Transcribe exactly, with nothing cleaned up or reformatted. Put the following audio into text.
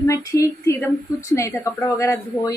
मैं ठीक थी एकदम, कुछ नहीं था, कपड़ा वगैरह धोई।